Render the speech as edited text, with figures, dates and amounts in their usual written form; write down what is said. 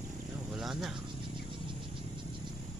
Wala na.